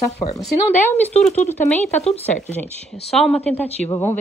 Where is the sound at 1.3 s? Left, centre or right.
Left.